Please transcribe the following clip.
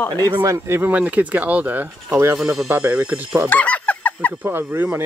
And even when the kids get older, or we have another baby, we could just put a bit, we could put a room on